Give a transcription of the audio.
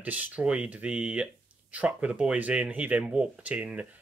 Destroyed the truck with the boys in. He then walked in.